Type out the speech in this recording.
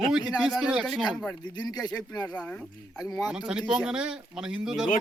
భూమికి తీసుకునే లక్షణం ఉంది. కనపడింది. దీనికే చెప్పినాడు రాను అది మనం మొత్తం. చనిపోగానే మన హిందూ ధర్మం.